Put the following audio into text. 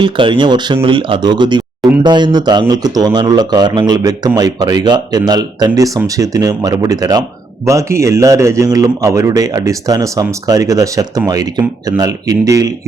കഴിഞ്ഞ വർഷങ്ങളിൽ അധോഗതി ഉണ്ടായെന്ന് താങ്കൾക്ക് തോന്നാനുള്ള കാരണങ്ങൾ വ്യക്തമായി പറയുക. എന്നാൽ തന്റെ സംശയത്തിന് മറുപടി തരാം. ബാക്കി എല്ലാ രാജ്യങ്ങളിലും അവരുടെ അടിസ്ഥാന സാംസ്കാരികത ശക്തമായിരിക്കും. എന്നാൽ ഇന്ത്യയിൽ.